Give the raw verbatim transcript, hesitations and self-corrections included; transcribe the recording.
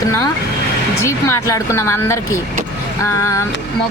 Jeep మాట్లాడుకున్నాం అందరికీ. ఆ,.